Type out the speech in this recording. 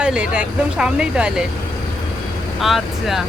Toilet একদম সামনেই toilet. আচ্ছা।